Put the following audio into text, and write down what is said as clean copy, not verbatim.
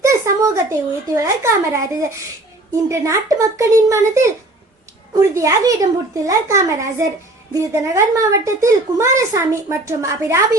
சமூகத்தை உயர்த்தியுள்ளார் காமராஜர். இன்று நாட்டு மக்களின் மனதில் உறுதியாக இடம் பிடித்துள்ளார் காமராஜர். விருதுநகர் மாவட்டத்தில் குமாரசாமி மற்றும் அபிராமி.